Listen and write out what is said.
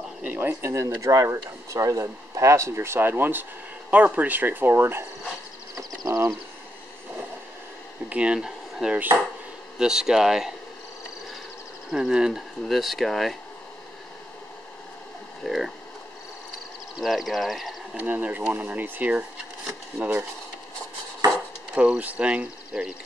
Anyway, and then the driver, sorry, the passenger side ones are pretty straightforward. Again, there's this guy, and then this guy there, that guy, and then there's one underneath here, another hose thing. There you can